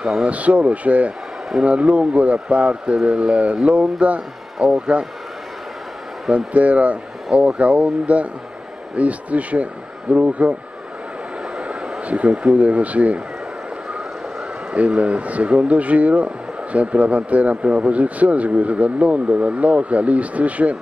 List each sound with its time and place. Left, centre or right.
0.2 s speech: right
3.0 s speech: centre
3.3 s speech: right
6.3 s speech: right
11.5 s a sound: right
12.5 s speech: right
14.7 s speech: right